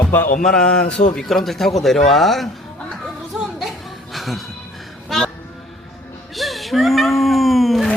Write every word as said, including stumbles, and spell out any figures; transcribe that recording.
아빠, 엄마랑 수 미끄럼틀 타고 내려와. 어, 무서운데? 슈.